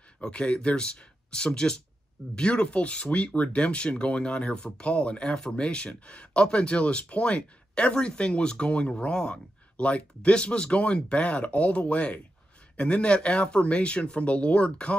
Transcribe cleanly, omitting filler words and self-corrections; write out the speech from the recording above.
Okay, there's some just beautiful, sweet redemption going on here for Paul and affirmation. Up until this point, everything was going wrong. Like this was going bad all the way. And then that affirmation from the Lord comes.